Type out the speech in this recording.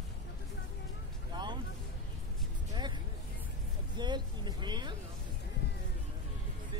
Down, back, exhale, inhale.